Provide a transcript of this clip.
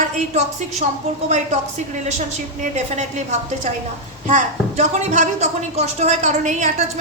এই টক্সিক সম্পর্ক বা এই টক্সিক রিলেশনশিপ নিয়ে ডেফিনেটলি ভাবতে চাই না। হ্যাঁ, যখনই ভাবি তখনই কষ্ট হয়, কারণ এই অ্যাটাচমেন্ট।